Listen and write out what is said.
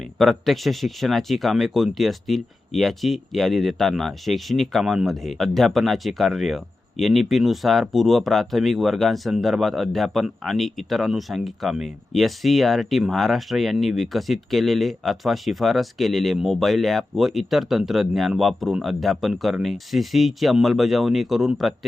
प्रत्यक्ष शिक्षणाची कामे कोणती असतील याची यादी देताना शैक्षणिक कामांमध्ये अध्यापनाचे कार्य, NEPनुसार पूर्वप्राथमिक वर्गांसंदर्भात अध्यापन आणि इतर अनुषंगिक कामे, SCERT Maharashtra यांनी विकसित केलेले अथवा शिफारस केलेले मोबाईल ॲप व इतर तंत्रज्ञान वापरून अध्यापन करणे, CCEची अंमलबजावणी करून प्रत्यक्ष.